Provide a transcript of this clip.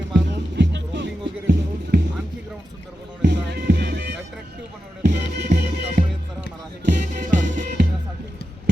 मारून, रोलिंग वगैरे करून आणखी ग्राउंड सुंदर बनवण्याचा, अट्रॅक्टिव्ह बनवण्याचा त्यांचा प्रयत्न राहणार आहे. तर त्यासाठी.